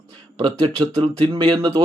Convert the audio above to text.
പ്രത്യക്ഷത്തിൽ തിന്മയെന്ന്.